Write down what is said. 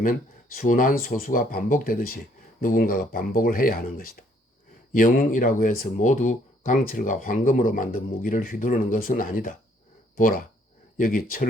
순한 소수가 반복되듯이 누군가가 반복을 해야 하는 것이다. 영웅이라고 해서 모두 강철과 황금으로 만든 무기를 휘두르는 것은 아니다. 보라, 여기 철.